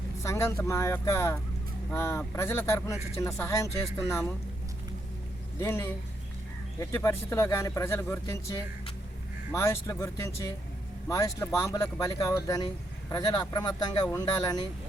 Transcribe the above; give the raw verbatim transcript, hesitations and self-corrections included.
సంఘం మా యొక్క ఆ, ప్రజల తరపు నుంచి చిన్న సహాయం చేస్తున్నాము. దీన్ని ఎట్టి పరిస్థితుల్లో కానీ ప్రజలు గుర్తించి, మావోయిస్టులు గుర్తించి, మావోయిస్టుల బాంబులకు బలి కావద్దని, ప్రజలు అప్రమత్తంగా ఉండాలని.